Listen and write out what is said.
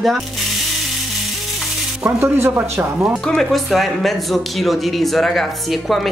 Quanto riso facciamo? Come questo è mezzo chilo di riso, ragazzi, e qua